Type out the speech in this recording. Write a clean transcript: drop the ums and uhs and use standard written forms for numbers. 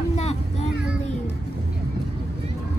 I'm not gonna leave.